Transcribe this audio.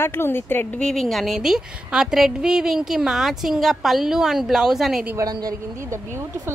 అట్లు ఉంది thread weaving అనేది. ఆ థ్రెడ్ వీవింగ్కి మ్యాచింగ్గా పళ్ళు అండ్ బ్లౌజ్ అనేది ఇవ్వడం జరిగింది. The beautiful.